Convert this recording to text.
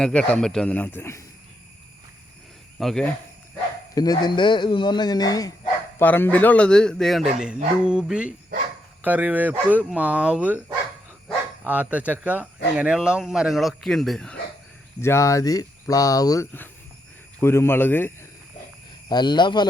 കെട്ടാൻ പറ്റും അതിനകത്ത്. ഓക്കെ, പിന്നെ ഇതിന്റെ ഇതെന്ന് പറഞ്ഞു കഴിഞ്ഞാൽ ഈ പറമ്പിലുള്ളത് ഇതേ കണ്ടില്ലേ, ലൂബി, കറിവേപ്പ്, മാവ്, ആത്തച്ചക്ക, ഇങ്ങനെയുള്ള മരങ്ങളൊക്കെ ഉണ്ട്. ജാതി, പ്ലാവ്, കുരുമുളക്, എല്ലാ ഫല.